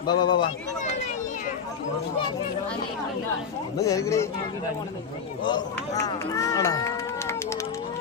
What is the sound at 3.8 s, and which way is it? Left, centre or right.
Speech, centre.